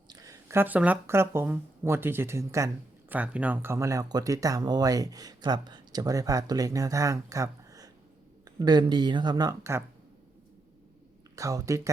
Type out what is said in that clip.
ครับสำหรับครับผมงวดที่จะถึงกันฝากพี่น้องเข้ามาแล้วกดติดตามเอาไว้ครับจะไม่ได้พลาดตัวเลขแนวทางครับ เดินดีนะครับเนาะครับ เข้าติดกัน